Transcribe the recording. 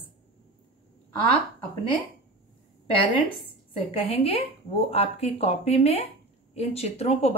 आप अपने पेरेंट्स से कहेंगे, वो आपकी कॉपी में इन चित्रों को।